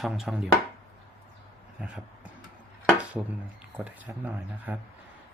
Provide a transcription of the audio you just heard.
ช่องเดียว นะครับ ซูมกดให้ชัดหน่อยนะครับ